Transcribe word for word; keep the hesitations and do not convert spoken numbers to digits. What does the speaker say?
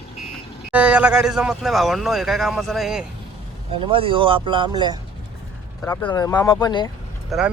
याला गाडी जमत नाही भावांनो, हे काय कामाचं नाही. आणि मध्ये हो आपला आमल्या, तर आपल्या मामा पण आहे. तर आम्ही.